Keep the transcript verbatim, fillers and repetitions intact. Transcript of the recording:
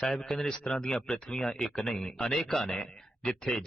صاحب کہندے نیں، اس طرح دیاں پرتھویاں اک نہیں، انیکاں نیں، جتھے۔